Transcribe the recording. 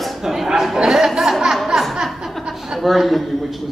Of our union, which was.